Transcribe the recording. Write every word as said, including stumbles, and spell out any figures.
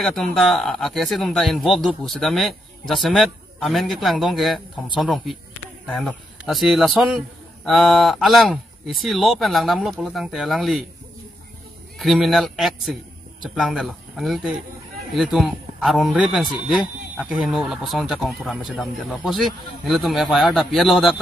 Tum ta A K S tum ta involve do pu sidame jasemet amen ke klang dong ke Thomson Rongpi tan do asi lason alang isi law pen lang nam lo polo tang te alang li criminal act si cheplang de lo anil te ilitum aron re pen si de ake heno la poson cha kong thuram se dam de lo posi nilitum F I R da pier lo.